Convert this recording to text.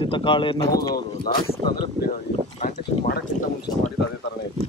ಕಾಳೆಯನ್ನು. ಹೌದೌದು, ಲಾಸ್ಟ್ ಅಂದ್ರೆ ಪ್ಲಾಂಟೇಶನ್ ಮಾಡೋಕ್ಕಿಂತ ಮುಂಚೆ ಮಾಡಿದ್ದು ಅದೇ ಥರನೇ ಇತ್ತು.